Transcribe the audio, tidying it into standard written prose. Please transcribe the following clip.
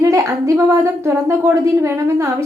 ഇതിനിടെ അന്തിമവാദം തുറന്ന കോടതിയിൽ വേണമെന്ന.